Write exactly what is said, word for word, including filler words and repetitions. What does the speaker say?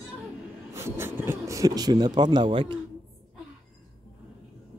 Je fais n'importe nawak.